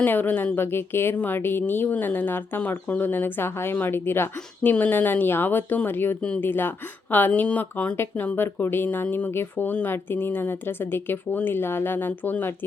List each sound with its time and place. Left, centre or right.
0.0 s speech: left